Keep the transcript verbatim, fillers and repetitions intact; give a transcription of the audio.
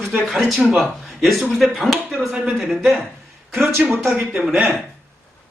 그리스도의 가르침과 예수 그리스도의 방법대로 살면 되는데 그렇지 못하기 때문에.